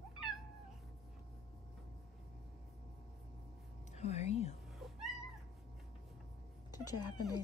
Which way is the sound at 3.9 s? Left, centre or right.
Left.